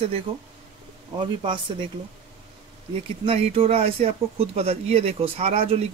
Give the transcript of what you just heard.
से देखो और भी पास से देख लो, ये कितना हीट हो रहा है ऐसे आपको खुद पता। ये देखो सारा जो।